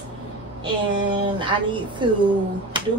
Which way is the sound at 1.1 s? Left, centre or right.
Centre.